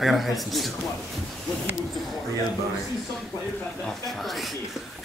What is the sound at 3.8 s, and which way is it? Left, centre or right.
Speech, centre.